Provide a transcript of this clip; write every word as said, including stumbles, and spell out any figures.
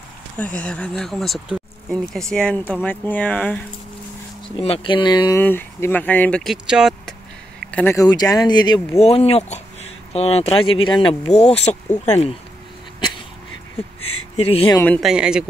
Oke, sahabat, aku masuk dulu. Ini kasihan tomatnya. Dimakanin, dimakanin bekicot. Karena kehujanan jadi dia bonyok. Kalau orang Toraja bilang nah bosok uran. Jadi yang mentahnya aja.